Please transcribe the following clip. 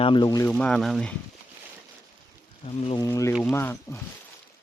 น้ำลงเร็วมากนะครับนี่ น้ำลงเร็วมาก